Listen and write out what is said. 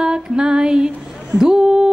Nahi. Du.